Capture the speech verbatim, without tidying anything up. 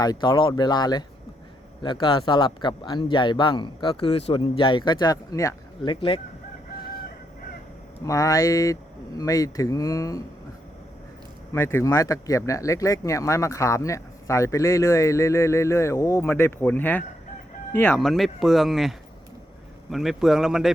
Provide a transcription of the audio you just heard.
ตลอดเวลาเลย แล้วก็สลับกับอันใหญ่บ้าง ก็คือส่วนใหญ่ก็จะเนี่ยเล็กๆ ไม้ไม่ถึง ไม่ถึงไม้ตะเกียบเนี่ยเล็กๆเนี่ยไม้มะขามเนี่ยใส่ไปเรื่อยๆเรื่อยๆเรื่อยๆโอ้มันได้ผลแฮะ เนี่ยมันไม่เปลืองไง มันไม่เปลืองแล้วมันได้